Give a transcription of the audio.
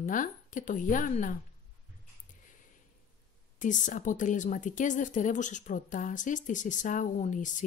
Να και το για να. Τις αποτελεσματικές δευτερεύουσες προτάσεις τις εισάγουν οι